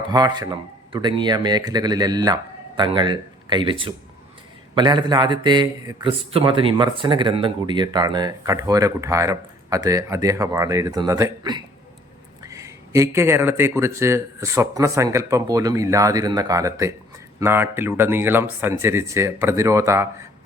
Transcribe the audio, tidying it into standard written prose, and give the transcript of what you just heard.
പ്രഭാഷണം തുടങ്ങിയ മേഖലകളിലെല്ലാം തങ്ങൾ കൈവച്ചു. മലയാളത്തിലെ ആദ്യത്തെ ക്രിസ്തുമത വിമർശന ഗ്രന്ഥം കൂടിയിട്ടാണ് കഠോര കുഠാരം. അത് അദ്ദേഹമാണ് എഴുതുന്നത്. ഐക്യ കേരളത്തെക്കുറിച്ച് സ്വപ്നസങ്കല്പം പോലും ഇല്ലാതിരുന്ന കാലത്ത് നാട്ടിലുടനീളം സഞ്ചരിച്ച് പ്രതിരോധ